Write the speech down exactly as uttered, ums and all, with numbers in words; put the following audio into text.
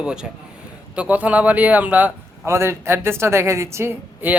পৌঁছায়। তো কথা না বাড়িয়ে আমরা আমাদের অ্যাড্রেসটা দেখিয়ে দিচ্ছি। এই।